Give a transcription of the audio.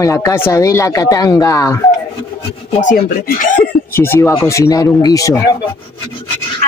En la casa de la Catanga. Como siempre. Sí, va a cocinar un guiso.